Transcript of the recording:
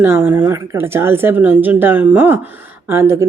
అన్నమాట. అక్కడ చాలాసేపు నుంచుంటామేమో అందుకని.